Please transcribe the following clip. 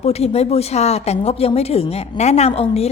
ปู่ทิมไว้บูชาแต่งบยังไม่ถึงแนะนำองค์นี้